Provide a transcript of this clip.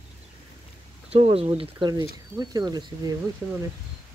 Кто вас будет кормить? Выкинули себе и выкинули.